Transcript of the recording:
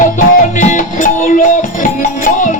বদনে কুল কুঞ্জ।